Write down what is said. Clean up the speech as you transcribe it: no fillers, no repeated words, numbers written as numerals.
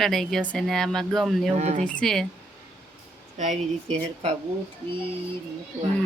ચડાઈ ગયો છે ને આમાં ગમ ને એવું બધું છે. તો આવી રીતે હરખા ગોઠવી મૂકવાના.